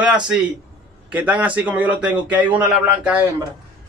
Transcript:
Es así, que están así como yo lo tengo, que hay una la blanca hembra.